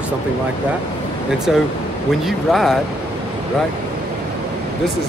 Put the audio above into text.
Something like that. And so when you ride, right, this is